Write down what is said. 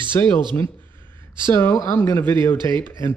Salesman. So I'm going to videotape and